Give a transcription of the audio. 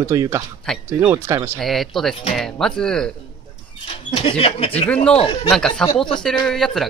というか、というのを使いました。ですね、まず、自分のなんかサポートしてるやつら。